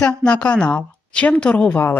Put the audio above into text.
На канал. Чим торгували?